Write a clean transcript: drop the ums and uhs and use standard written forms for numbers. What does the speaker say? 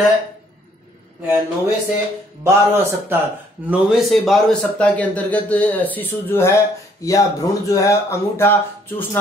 है 9वें से 12वां सप्ताह। 9वें से 12वें सप्ताह के अंतर्गत शिशु जो है या भ्रूण जो है अंगूठा चूसना।